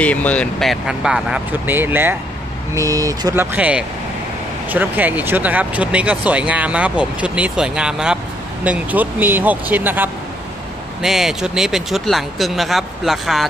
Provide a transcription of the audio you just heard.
48,000 บาทนะครับ ชุดนี้และมีชุดรับแขก ชุดรับแขกอีกชุดนะครับ ชุดนี้ก็สวยงามนะครับผมชุดนี้สวยงามนะครับ1ชุดมี6ชิ้นนะครับ แน่ชุดนี้เป็นชุดหลังกึ่งนะครับ ราคา